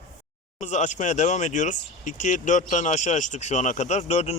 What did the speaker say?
Açmaya devam ediyoruz. 2, 4 tane aşı açtık şu ana kadar. Dördünü